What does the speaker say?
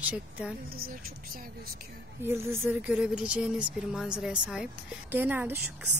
Gerçekten. Yıldızları çok güzel gözüküyor. Yıldızları görebileceğiniz bir manzaraya sahip. Genelde şu kısım.